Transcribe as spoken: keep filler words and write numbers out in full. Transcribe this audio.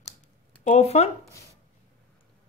Often.